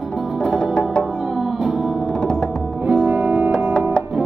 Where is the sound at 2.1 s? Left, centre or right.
Centre.